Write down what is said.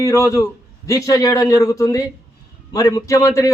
ఈరోజు దీక్ష చేయడం జరుగుతుంది. మరి ముఖ్యమంత్రి.